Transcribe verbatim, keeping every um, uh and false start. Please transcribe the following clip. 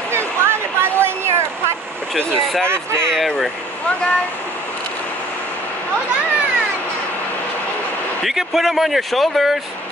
There's water, by the way, in your pocket. Which is the saddest day ever. Come on, guys. Hold on. You can put them on your shoulders.